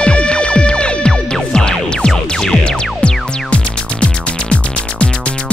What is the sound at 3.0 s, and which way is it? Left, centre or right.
Music, left.